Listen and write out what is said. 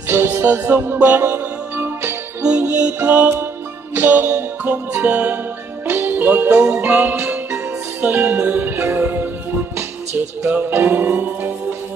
Rời xa giông bão vui như tháng năm không dài, và câu hát say mê đời chợt cao.